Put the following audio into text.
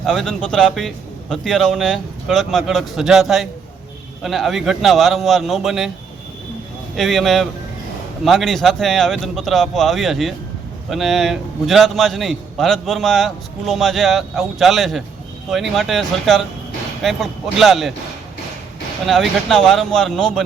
આવેદનપત્ર આપી હત્યારાઓને કડકમાં કડક સજા થાય અને આવી ઘટના વારંવાર ન બને એવી અમે માગણી સાથે અહીંયા આવેદનપત્ર આપવા આવ્યા છીએ. અને ગુજરાતમાં જ નહીં, ભારતભરમાં સ્કૂલોમાં જે આવું ચાલે છે તો એની માટે સરકાર કંઈ પણ પગલાં લે અને આવી ઘટના વારંવાર ન બને.